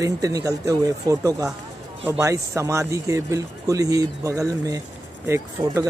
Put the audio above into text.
Print निकलते हुए photo का। तो भाई समाधि के बिल्कुल ही बगल में एक फ़ोटो।